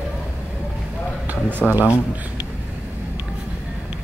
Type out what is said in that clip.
Thangsa Lounge.